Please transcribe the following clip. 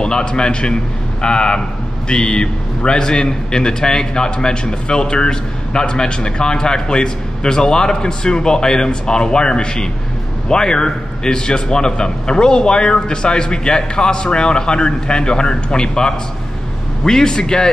Not to mention the resin in the tank, not to mention the filters, not to mention the contact plates. There's a lot of consumable items on a wire machine. Wire is just one of them. A roll of wire, the size we get, costs around 110 to 120 bucks. We used to get